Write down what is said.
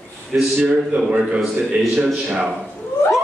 This year, the award goes to Asia Chow.